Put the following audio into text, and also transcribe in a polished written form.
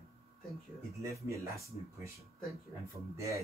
Thank you. It left me a lasting impression. Thank you. And from there,